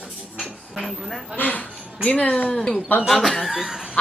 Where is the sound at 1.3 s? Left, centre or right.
Left.